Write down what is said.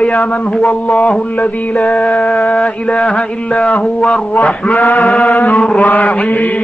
يا من هو الله الذي لا إله إلا هو الرحمن الرحيم.